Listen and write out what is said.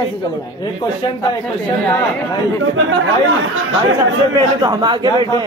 एक क्वेश्चन था, एक क्वेश्चन था भाई। भाई सबसे पहले तो हम आके बैठे।